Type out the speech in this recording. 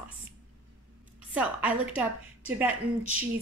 So I looked up Tibetan cheese.